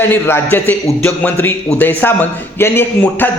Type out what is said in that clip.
आणि राज्याचे उद्योगमंत्री उदय सामंत यांनी एक मोठा